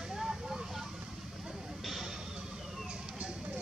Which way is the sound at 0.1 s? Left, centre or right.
Centre.